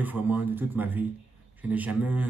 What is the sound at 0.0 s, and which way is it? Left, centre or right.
Speech, centre.